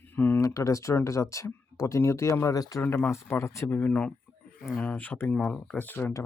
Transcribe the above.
একটা রেস্টুরেন্টে যাচ্ছে। প্রতিনিয়তই আমরা রেস্টুরেন্টে মাছ পাঠাচ্ছি, বিভিন্ন শপিং মল, রেস্টুরেন্টে।